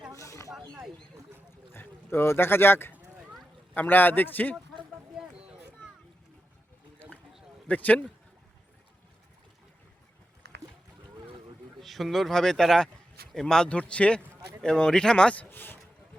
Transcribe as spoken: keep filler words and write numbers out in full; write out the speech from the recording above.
তো দেখা যাক, আমরা দেখছি, দেখছেন সুন্দরভাবে তারা এই মাছ ধরছে এবং রিঠা মাছ।